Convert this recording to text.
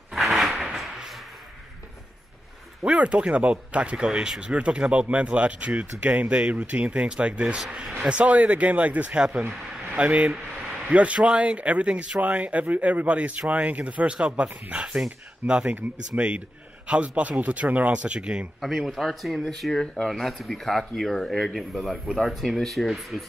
We were talking about tactical issues. We were talking about mental attitude, game day, routine, things like this. And suddenly the game like this happened. I mean, you are trying, everything is trying, everybody is trying in the first half, but nothing is made. How is it possible to turn around such a game? I mean, with our team this year, not to be cocky or arrogant, but like with our team this year, it's